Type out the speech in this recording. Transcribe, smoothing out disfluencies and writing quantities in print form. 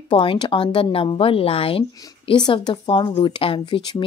Point on the number line is of the form root m, which